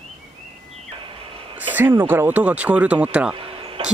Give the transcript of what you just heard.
線路から音が聞こえると思ったら、木